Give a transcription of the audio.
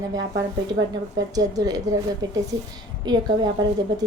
వ్యాపారం పెట్టుబడినప్పుడు ప్రత్యర్థులు ఎదురుగా పెట్టేసి ఈ యొక్క వ్యాపారం దెబ్బతీ.